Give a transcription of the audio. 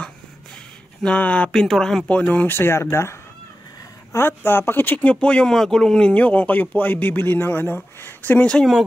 Na pinturahan po nung sa yarda. At pakicheck nyo po yung mga gulong ninyo kung kayo po ay bibili ng ano. Kasi minsan yung mga